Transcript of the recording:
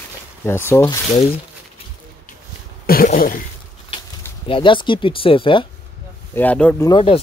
Yeah, so guys, yeah, just keep it safe, eh? Yeah, do not.